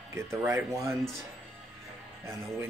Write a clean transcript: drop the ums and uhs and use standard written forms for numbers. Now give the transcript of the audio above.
Get the right ones, and the